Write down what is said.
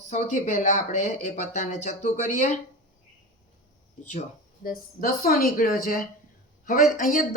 સૌથી પહેલાં આપણે એ પત્તાને ચત્તું કરીએ. જો, 10. દસો નીકળ્યો છે. હવે અહીંયા.